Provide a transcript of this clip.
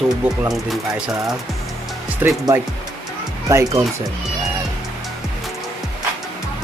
Subok lang din tayo sa street bike Thai concept. Yan.